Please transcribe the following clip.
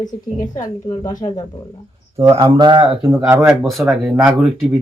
ঠিক আছে, আমি তোমার বাসা যাবো না। তো আমরা কিন্তু আরো এক বছর আগে নাগরিক টিভি।